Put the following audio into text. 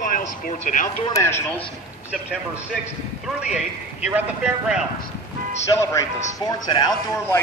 Sports and Outdoor Nationals, September 6th through the 8th here at the fairgrounds. Celebrate the sports and outdoor life.